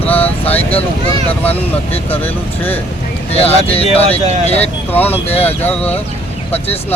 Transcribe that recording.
Cycle ઉપર કરવાનું નક્કી કરેલું છે. તે આજે તારીખ 1/3/2025ના.